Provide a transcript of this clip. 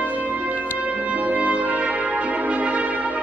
(no speech)